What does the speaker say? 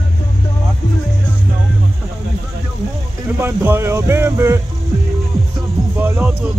In meinem Dreier BMW. Subwoofer laut.